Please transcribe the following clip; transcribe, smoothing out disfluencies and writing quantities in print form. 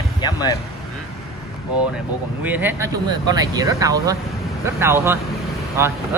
Giá mềm. Bô này bô còn nguyên hết. Nói chung là con này chỉ rất đầu thôi, rất đầu thôi. Rồi.